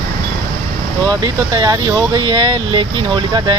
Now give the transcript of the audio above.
तो अभी तो तैयारी हो गई है, लेकिन होलिका दहन।